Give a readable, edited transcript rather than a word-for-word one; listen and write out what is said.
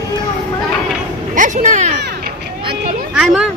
এ শোনা, আয় মা।